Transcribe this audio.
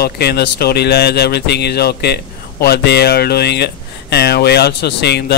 Okay in the storylines, everything is okay what they are doing. And we also seeing the